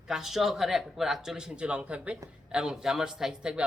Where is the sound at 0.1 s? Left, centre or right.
Centre.